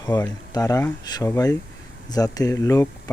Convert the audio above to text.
হয়, তারা সবাই যাতে লোক।